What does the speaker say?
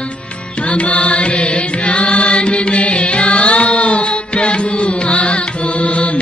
हमारे ध्यान में आओ प्रभु आँखों।